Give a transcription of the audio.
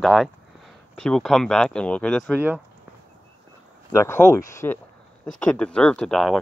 Die, people come back and look at this video. They're like, holy shit, this kid deserved to die. Like,